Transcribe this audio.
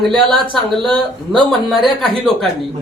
चांगल्याला चांगलं न म्हणणाऱ्या काही लोकांनी.